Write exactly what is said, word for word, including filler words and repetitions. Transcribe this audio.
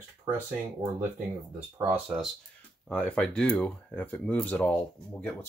Pressing or lifting of this process. Uh, if I do, if it moves at all, we'll get what's